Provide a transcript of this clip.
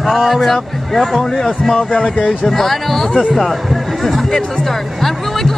Oh, we have only a small delegation, but I know. It's a start. It's a start. I'm really glad.